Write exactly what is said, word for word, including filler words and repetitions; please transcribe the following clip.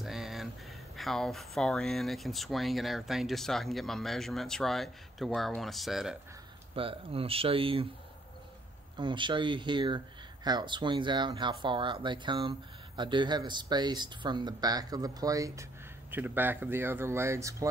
And how far in it can swing and everything, just so I can get my measurements right to where I want to set it. But I'm gonna show you, I'm gonna show you here how it swings out and how far out they come. I do have it spaced from the back of the plate to the back of the other leg's plate.